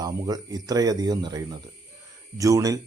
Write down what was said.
ഡാമുകൾ ഇത്രയധികം നിറയുന്നത്. ജൂണിൽ.